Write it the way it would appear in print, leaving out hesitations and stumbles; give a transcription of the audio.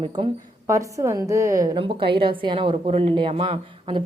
Purse வந்து ரொம்ப கைராசியான ஒரு பொருள் இல்லையாம்மா? அந்த.